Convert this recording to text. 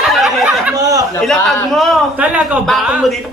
Ilapag mo! Ilapag mo! Talaga ba? Patong mo dito.